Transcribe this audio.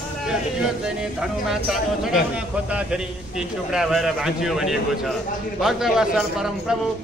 यो चाहिँ नि धनुमा तातो चढाउन खोज्दाखेरि तीन टुक्रा भएर भाँचियो भनिएको छ। भक्तवत्सल परमप्रभु।